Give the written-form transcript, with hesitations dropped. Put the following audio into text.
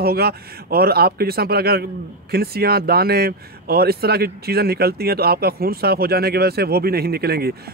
होगा और आपके जिस्म पर अगर फिंसियाँ, दाने और इस तरह की चीज़ें निकलती हैं तो आपका खून साफ़ हो जाने की वजह से वो भी नहीं निकलेंगी।